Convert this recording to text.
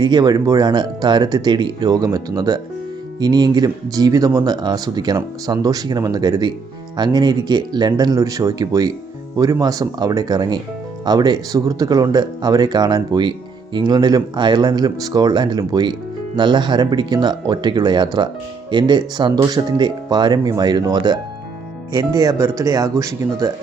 തിരികെ വരുമ്പോഴാണ് താരത്തെ തേടി രോഗമെത്തുന്നത്. ഇനിയെങ്കിലും ജീവിതമൊന്ന് ആസ്വദിക്കണം, സന്തോഷിക്കണമെന്ന് കരുതി. അങ്ങനെയിരിക്കെ ലണ്ടനിലൊരു ഷോയ്ക്ക് പോയി. ഒരു മാസം അവിടെ കറങ്ങി. അവിടെ സുഹൃത്തുക്കളുണ്ട്, അവരെ കാണാൻ പോയി. ഇംഗ്ലണ്ടിലും അയർലൻഡിലും സ്കോട്ട്ലാൻഡിലും പോയി. നല്ല ഹരം പിടിക്കുന്ന ഒറ്റയ്ക്കുള്ള യാത്ര. എന്റെ സന്തോഷത്തിന്റെ പാരമ്യമായിരുന്നു അത്. എന്റെ ആ ബർത്ത്ഡേ ആഘോഷിക്കുന്നത്.